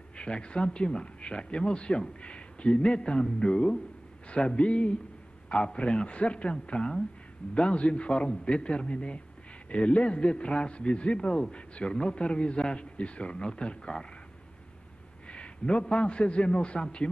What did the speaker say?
Chaque sentiment, chaque émotion qui naît en nous s'habille après un certain temps dans une forme déterminée et laisse des traces visibles sur notre visage et sur notre corps. Nos pensées et nos sentiments.